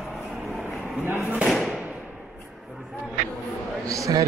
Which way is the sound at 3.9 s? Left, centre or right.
Right.